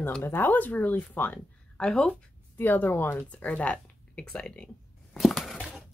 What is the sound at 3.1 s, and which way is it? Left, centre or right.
Speech, centre.